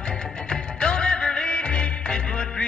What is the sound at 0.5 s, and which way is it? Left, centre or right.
Music, left.